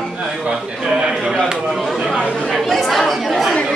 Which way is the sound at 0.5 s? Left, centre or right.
Centre.